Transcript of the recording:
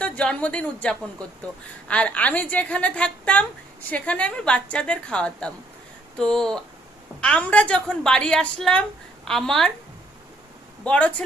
জন্মদিন উদযাপন করত। আর আমি যেখানে থাকতাম সেখানে আমি বাচ্চাদের খাওয়াতাম। তো আমরা যখন বাড়ি আসলাম, আমার বড় ছেলে।